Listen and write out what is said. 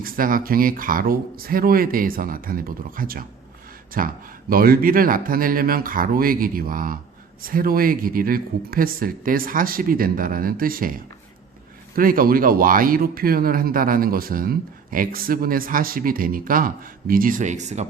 직사각형의 가로, 세로에 대해서 나타내 보도록 하죠. 자, 넓이를 나타내려면 가로의 길이와 세로의 길이를 곱했을 때 40이 된다라는 뜻이에요. 그러니까 우리가 y로 표현을 한다라는 것은 x분의 40이 되니까 미지수 x가